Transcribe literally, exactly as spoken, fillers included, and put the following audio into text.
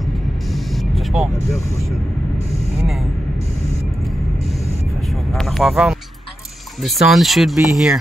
זה פה. גדר חושב. הנה. איפשהו. אנחנו עברנו. The sun should be here.